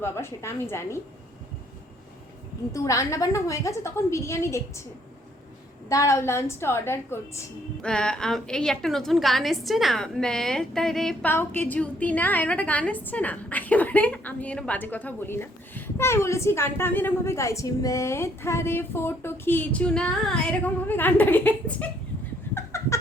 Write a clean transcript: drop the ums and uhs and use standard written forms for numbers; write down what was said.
বাবা, সেটা আমি জানি, কিন্তু রান্না বান্না হয়ে গেছে, তখন বিরিয়ানি দেখছে। দাঁড়াও, লাঞ্চটা অর্ডার করছি। এই একটা নতুন গান এসছে না, ম্যাঁ তারে পাওকে জুতি না, এরকম একটা গান এসছে না। এবারে আমি এরকম বাজে কথা বলি না, তাই বলেছি গানটা আমি এরকমভাবে গাইছি, ম্যাঁ থারে ফটো খিচু না, এরকমভাবে গানটা গেয়েছি।